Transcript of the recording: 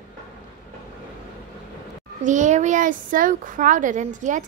The area is so crowded and yet